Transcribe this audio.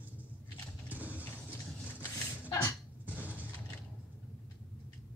Ah.